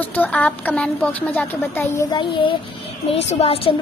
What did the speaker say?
दोस्तों आप comment box में जाके बताइएगा ये मेरी सुभाष चंद्र।